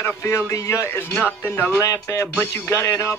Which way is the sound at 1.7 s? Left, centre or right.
Left.